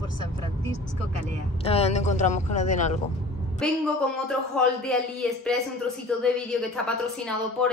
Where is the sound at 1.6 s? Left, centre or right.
Centre.